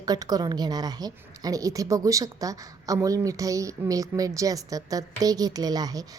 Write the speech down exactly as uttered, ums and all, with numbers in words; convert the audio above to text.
Cut करून घेणार आहे. आणि इथे बघू शकता, अमूल मिठाई मिल्कमेड जे असतं तर ते घेतलेलं आहे.